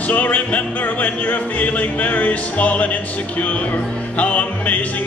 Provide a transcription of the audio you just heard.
So remember when you're feeling very small and insecure, how amazing.